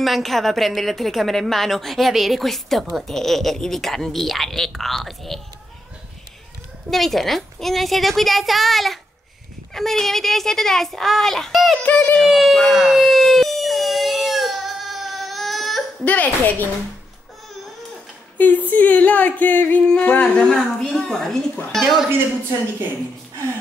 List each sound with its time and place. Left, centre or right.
0.0 s a woman's voice: centre
6.9 s a woman's voice: centre
11.8 s speech: left
12.2 s a sound: centre
16.0 s speech: left
18.4 s speech: left
20.4 s a child's voice: centre